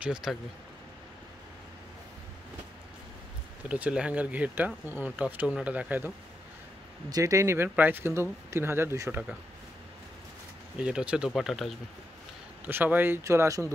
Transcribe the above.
থাকবে। এটা হচ্ছে লেহেঙ্গার ঘেরটা, টপসটা ওনাটা দেখায় দাও। যেটাই নেবেন প্রাইস কিন্তু 3200 টাকা। এই যেটা হচ্ছে দোপাট্টাটা আসবে। তো সবাই চলে আসুন।